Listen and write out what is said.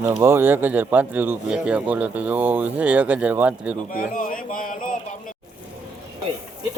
ભાવ 1035 રૂપિયા છે. આ ક્વોલિટી જોવો છે, 1035 રૂપિયા.